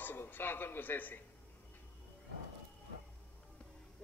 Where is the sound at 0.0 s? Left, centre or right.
Left.